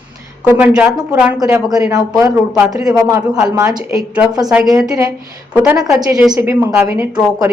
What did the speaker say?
કોઈપણ જાતનું પુરાણ કર્યા વગર એના ઉપર રોડ પાથરી દેવામાં આવ્યો. હાલમાં જ એક ટ્રક ફસાઈ ગઈ હતી ને પોતાના ખર્ચે જેસીબી મંગાવીને ટો કરી.